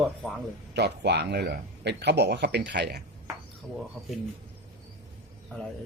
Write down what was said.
อดขวางเลย จอดขวางเลยเหรอเป็นเขาบอกว่าเขาเป็นใครอ่ะ เขาบอกว่าเขาเป็นอะไร